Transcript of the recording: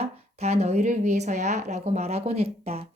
다 너희를 위해서야 라고 말하곤 했다.